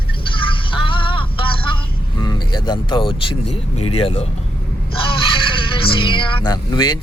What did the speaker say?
అదంతా వచ్చింది మీడియాలో. ఓకే ప్రభుజీ. నువ్వేం